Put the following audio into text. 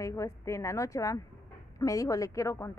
Dijo, en la noche va, me dijo, le quiero contar.